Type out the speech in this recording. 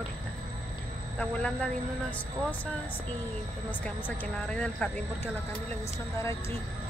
Ahorita. La abuela anda viendo unas cosas y pues nos quedamos aquí en la área del jardín porque a la Candy le gusta andar aquí.